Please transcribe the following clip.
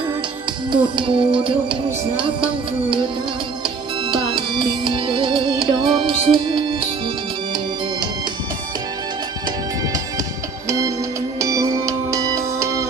Một mùa đông giá băng vừa tan, bạn mình ơi đón xuân xuân về. Hân hoan.